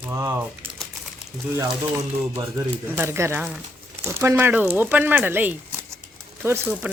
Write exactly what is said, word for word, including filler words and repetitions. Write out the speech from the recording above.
Wow, ಇದು ಯಾವುದೋ ಒಂದು ಬರ್ಗರ್ ಇದೆ. ಬರ್ಗರಾ? ಓಪನ್ ಮಾಡು, ಓಪನ್ ಮಾಡಲ್ಲ, ತೋರ್ಸು, ಓಪನ್.